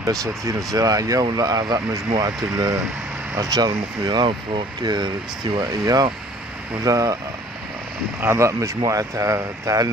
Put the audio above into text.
البساتين الزراعية ولا أعضاء مجموعة الأشجار المثمرة والفواكه الاستوائية ولا أعضاء مجموعة تعلم.